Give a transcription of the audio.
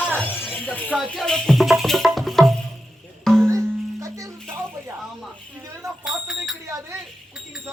இந்த கத்தியால குத்தி. கத்தியால சாவ போறியா? ஆமா. இது நான் பார்த்ததே கிடையாது. குத்திங்க.